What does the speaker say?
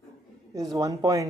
is 1.